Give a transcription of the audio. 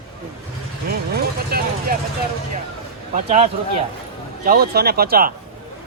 50 રૂપિયા, 1450.